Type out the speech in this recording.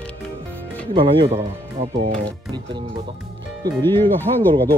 今何言うたかな。あとリットリングごと。ちょっとリールのハンドルがどう。